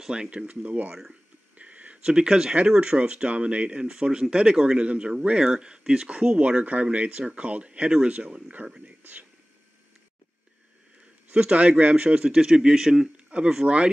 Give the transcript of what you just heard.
plankton from the water. So because heterotrophs dominate and photosynthetic organisms are rare, these cool water carbonates are called heterozoan carbonates. So this diagram shows the distribution of a variety